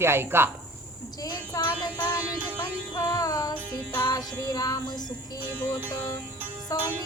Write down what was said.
ऐका. जे चालता निज पंथ, सीता श्रीराम सुखी होत. सौमित्र.